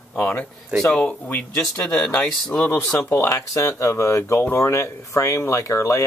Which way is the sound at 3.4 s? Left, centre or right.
Left.